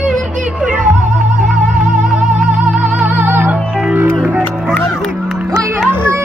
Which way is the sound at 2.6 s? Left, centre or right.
Right.